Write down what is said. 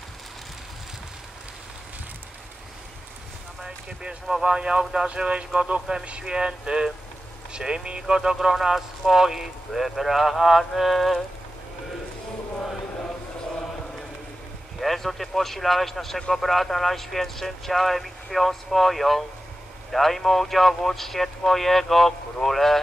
W sakramencie bierzmowania obdarzyłeś go Duchem Świętym. Przyjmij go do grona swoich wybranych. Jezu, Ty posilałeś naszego brata Najświętszym ciałem i krwią swoją. Daj mu udział w uczcie Twojego Królestwa.